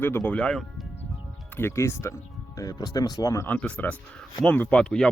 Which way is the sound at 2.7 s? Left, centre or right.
Left.